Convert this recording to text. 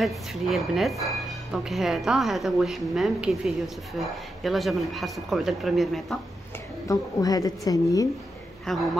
هاد السفليه البنات. Donc هذا هو الحمام، كاين فيه يوسف يلا جا من البحر، سبقوا بعدا ال première mi-temps. Donc وهذا الثانيين ها هما.